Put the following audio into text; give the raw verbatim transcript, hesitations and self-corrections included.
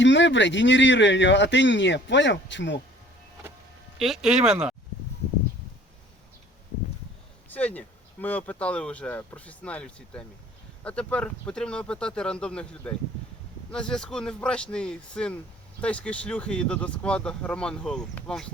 І ми, блядь, генеруємо його, а ти ні. Поняв? Чому? І, именно. Сьогодні ми опитали вже професіоналів в цій темі. А тепер потрібно опитати рандомних людей. На зв'язку невбрачний син тайської шлюхи і додосквада Роман Голуб. Вам.